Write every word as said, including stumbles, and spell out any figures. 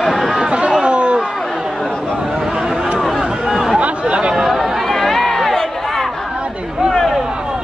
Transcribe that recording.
Terus. Masuk lagi.